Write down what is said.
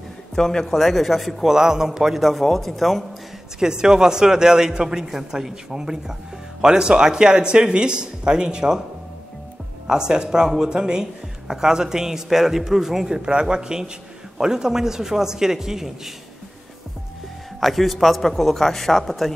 Então a minha colega já ficou lá, ela não pode dar volta, então esqueceu a vassoura dela aí, tô brincando, tá, gente? Vamos brincar. Olha só, aqui é a área de serviço, tá, gente? Ó, acesso pra rua também. A casa tem espera ali pro Junker, pra água quente. Olha o tamanho dessa churrasqueira aqui, gente. Aqui o espaço pra colocar a chapa, tá, gente?